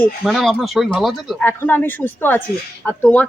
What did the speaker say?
Madam, আপনার শরীর ভালো আছে তো? এখন আমি সুস্থ আছি। আর তোমাকে।